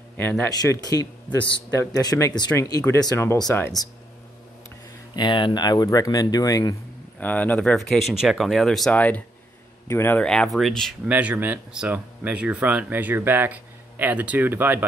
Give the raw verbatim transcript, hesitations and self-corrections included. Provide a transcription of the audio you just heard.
And that should keep this, that, that should make the string equidistant on both sides. And I would recommend doing, uh, another verification check on the other side. Do another average measurement. So measure your front, measure your back, add the two, divide by